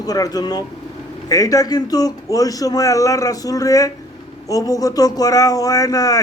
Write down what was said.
করার জন্য। এইটা কিন্তু ওই সময় আল্লাহর রাসূলরে অবগত করা হয় নাই।